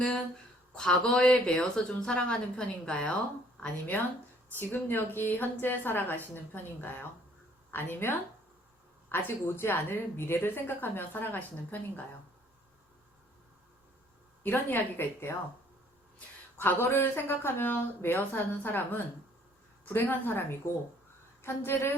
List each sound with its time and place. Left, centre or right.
0.8 s a woman's voice: centre
14.4 s a woman's voice: left
16.6 s a woman's voice: left
21.4 s a woman's voice: left